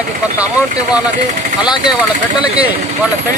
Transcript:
కొంత అమౌంట్ ఇవ్వాలని, అలాగే వాళ్ళ బిడ్డలకి వాళ్ళ పెళ్లి.